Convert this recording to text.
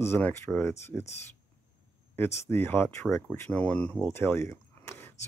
This is an extra. It's the hot trick which no one will tell you. So